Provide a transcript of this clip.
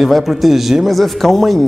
Ele vai proteger, mas vai ficar uma